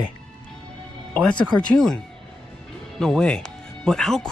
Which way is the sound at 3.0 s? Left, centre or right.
Centre.